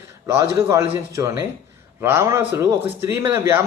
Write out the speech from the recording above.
లాజికల్గా ఆలోచించి చూడండి. రావణాసురుడు ఒక స్త్రీ మీద.